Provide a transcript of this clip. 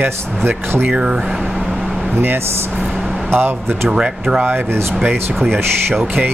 Guess the clearness of the DirectDrive is basically a showcase.